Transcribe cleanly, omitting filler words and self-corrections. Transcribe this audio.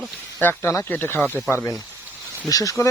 একটানা কেটে খাওয়াতে পারবেন। বিশেষ করে।